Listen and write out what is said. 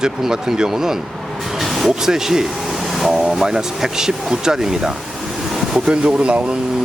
제품 같은 경우는 옵셋이 마이너스 119짜리입니다. 보편적으로 나오는